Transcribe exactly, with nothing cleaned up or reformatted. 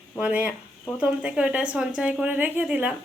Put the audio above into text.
মানে প্রথম থেকে ওইটা সঞ্চয় করে রেখে দিলাম।